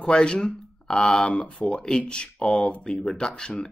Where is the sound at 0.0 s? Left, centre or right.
Centre.